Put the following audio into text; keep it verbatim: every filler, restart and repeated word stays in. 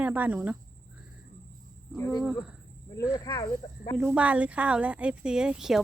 บ้านหนูเนาะ เดี๋ยวได้ไม่รู้ ไม่รู้ข้าวหรือ ไม่รู้บ้านหรือข้าวแล้ว FC เขียว